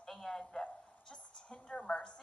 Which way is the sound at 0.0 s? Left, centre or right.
Centre.